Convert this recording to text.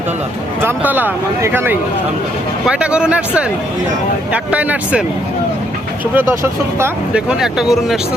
জামতলা, মানে এখানেই। কয়টা গরু নেটছেন? একটাই নেটছেন। সুপ্রিয় দর্শক শ্রোতা, দেখুন একটা গরু নেটছে।